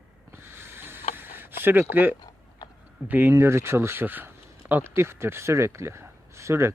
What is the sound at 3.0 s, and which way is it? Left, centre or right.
Speech, right.